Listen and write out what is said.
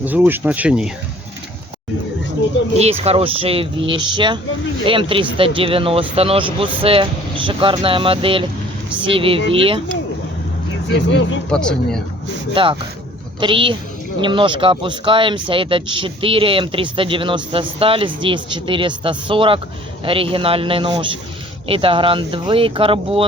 Зручно чи ні. Есть хорошие вещи. М390 нож Бусе. Шикарная модель. CVV. По ціні. Так, 3. Немножко опускаемся. Это 4 М390 сталь. Здесь 440. Оригинальный нож. Это Грандвей карбон.